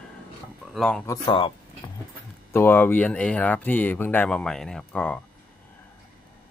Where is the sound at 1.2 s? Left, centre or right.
Centre.